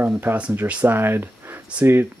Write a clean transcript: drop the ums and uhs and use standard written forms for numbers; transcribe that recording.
On the passenger side seat.